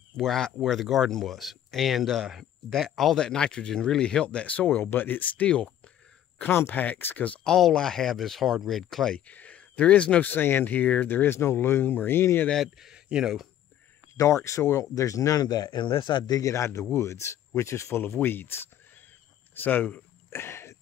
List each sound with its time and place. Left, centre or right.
0.2 s speech: centre; by 7.3 s left
7.4 s speech: centre
9.1 s speech: centre
10.3 s speech: left
12.7 s a man's voice: centre
14.1 s speech: left
16.3 s a man's voice: left
19.5 s a sound: left